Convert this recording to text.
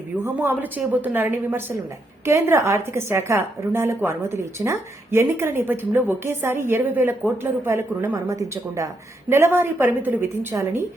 వ్యూహము అమలు చేయబోతున్నారని విమర్శలున్నాయి. కేంద్ర ఆర్థిక శాఖ రుణాలకు అనుమతులు ఇచ్చినా ఎన్నికల నేపథ్యంలో ఒకేసారి 20,000 కోట్ల రూపాయలకు రుణం అనుమతించకుండా నెలవారీ పరిమితులు విధించాలని.